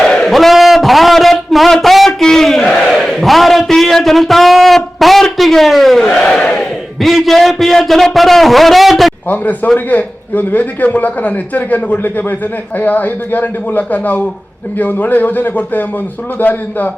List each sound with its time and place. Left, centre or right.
0.0 s a sound: centre
6.1 s crowd: centre
7.0 s a man's voice: centre
9.3 s a man's voice: left